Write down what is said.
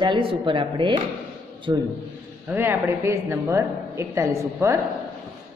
40 ઉપર આપણે જોયું. હવે આપણે પેજ નંબર 41 ઉપર.